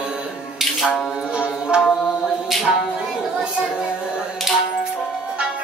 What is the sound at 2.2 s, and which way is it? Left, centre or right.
Mantra, centre.